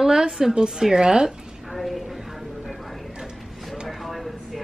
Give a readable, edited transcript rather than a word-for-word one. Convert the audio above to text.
Simple syrup.